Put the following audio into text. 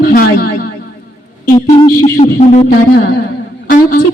ভাই, এতিম শিশু হলো তারা আজ।